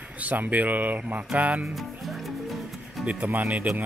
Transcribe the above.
Sambil makan ditemani dengan